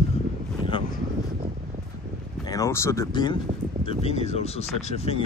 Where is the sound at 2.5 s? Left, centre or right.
Centre.